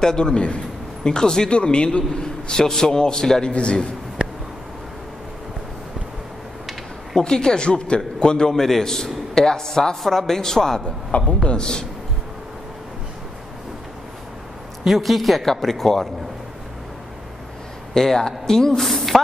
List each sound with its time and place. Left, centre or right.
0.0 s a man's voice: centre
7.2 s a man's voice: centre
8.5 s a man's voice: centre
11.1 s a man's voice: left
11.4 s a man's voice: centre
14.9 s speech: centre
17.9 s a man's voice: centre
18.8 s a woman's voice: centre